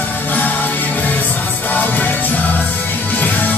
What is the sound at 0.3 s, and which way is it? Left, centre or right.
Music, left.